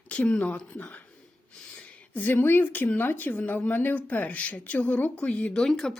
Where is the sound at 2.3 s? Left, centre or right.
Left.